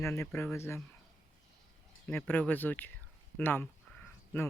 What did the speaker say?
Не привеземо. Не привезуть нам. Ну,